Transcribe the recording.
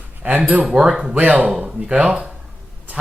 And work well. 그러니까요.